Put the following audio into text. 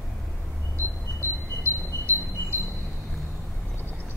(no speech)